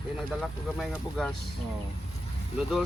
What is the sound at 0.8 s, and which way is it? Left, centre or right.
Speech, centre.